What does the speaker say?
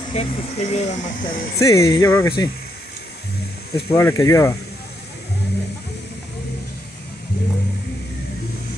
Que llueva más tarde. Sí, yo creo que sí. Es probable que llueva.